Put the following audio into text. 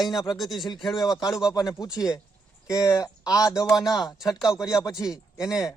અહીંના પ્રગતિશીલ ખેડૂત એવા કાળુ બાપાને પૂછીએ કે આ દવાના છંટકાવ કર્યા પછી એને